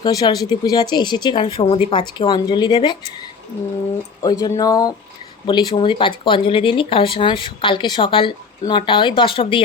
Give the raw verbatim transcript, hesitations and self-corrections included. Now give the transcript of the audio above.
সরস্বতী পুজো আছে, এসেছি কারণ সৌমদীপ আজকে অঞ্জলি দেবে, ওই জন্য বলি সৌমদীপ আজকে অঞ্জলি দিইনি, কারণ কালকে সকাল নটা ওই দশটা অবধি।